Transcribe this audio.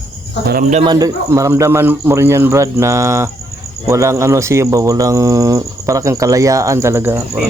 Maramdaman mo rin yan, Brad, na walang ano siya ba, walang para kang kalayaan talaga. Parang